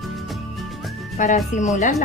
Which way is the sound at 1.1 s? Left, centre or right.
Centre.